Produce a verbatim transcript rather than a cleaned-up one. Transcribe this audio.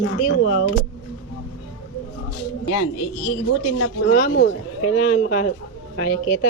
Di wow. Yan, i- igutin na po natin. Mga mo, kailangan maka kaya kita.